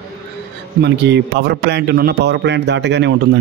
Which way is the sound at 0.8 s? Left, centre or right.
Right.